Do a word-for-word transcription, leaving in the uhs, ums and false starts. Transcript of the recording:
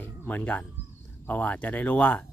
เหมือนกัน เพราะว่าจะได้รู้ว่า